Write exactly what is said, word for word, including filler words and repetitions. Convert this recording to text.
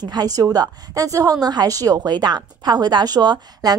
挺害羞的，但最后呢还是有回答。他回答说，两。